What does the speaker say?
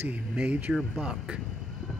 See Major Buck.